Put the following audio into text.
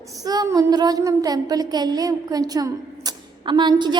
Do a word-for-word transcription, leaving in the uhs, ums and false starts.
So ముందు రోజు మేము టెంపుల్కి వెళ్ళి కొంచెం మంచి.